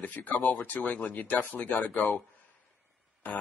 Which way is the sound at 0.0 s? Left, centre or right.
Left.